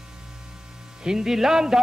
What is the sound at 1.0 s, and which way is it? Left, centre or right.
Speech, centre.